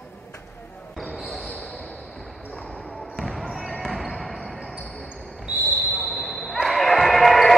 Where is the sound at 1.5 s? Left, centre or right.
Centre.